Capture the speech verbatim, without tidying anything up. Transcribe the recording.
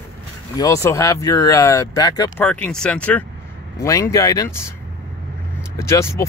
You also have your uh, backup parking sensor, lane guidance, adjustable